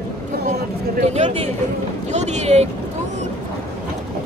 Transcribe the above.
Señor, yo director.